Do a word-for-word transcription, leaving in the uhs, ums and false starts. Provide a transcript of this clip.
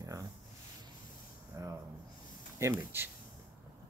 You know, um, image.